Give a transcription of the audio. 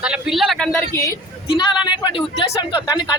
తన పిల్లలకందరికీ తినాలనేటువంటి ఉద్దేశంతో తన.